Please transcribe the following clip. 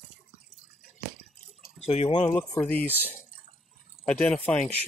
So you want to look for these identifying